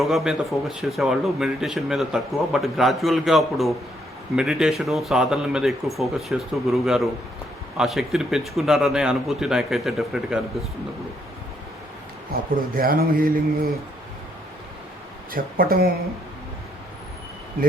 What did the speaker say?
యోగా మీద ఫోకస్ చేసేవాళ్ళు, మెడిటేషన్ మీద తక్కువ. బట్ గ్రాడ్యువల్గా అప్పుడు మెడిటేషను, సాధనల మీద ఎక్కువ ఫోకస్ చేస్తూ గురువుగారు ఆ శక్తిని పెంచుకున్నారనే అనుభూతి నాకైతే డెఫినెట్గా అనిపిస్తుంది. అప్పుడు ధ్యానం, హీలింగ్ చెప్పటం.